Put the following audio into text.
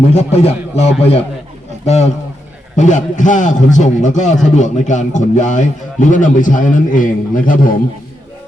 เหมือนครับประหยัดเราประหยัดค่าขนส่งแล้วก็สะดวกในการขนย้าย หรือว่านำไปใช้นั่นเองนะครับผม